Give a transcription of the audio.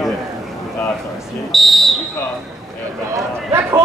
Sorry, Utah and.